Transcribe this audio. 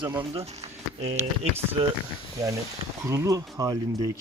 Zamanda ekstra, yani kurulu halindeyken.